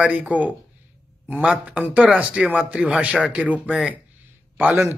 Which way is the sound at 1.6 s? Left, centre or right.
Centre.